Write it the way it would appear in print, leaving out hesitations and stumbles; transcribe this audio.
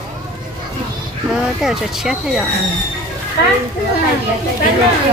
Ờ, cái là chết thế rồi.